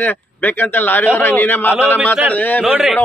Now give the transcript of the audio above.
ಬೇಕಂತ ಲಾರಿ ನೀನೇ ಮಾತಾಡ. ನೋಡ್ರಿ.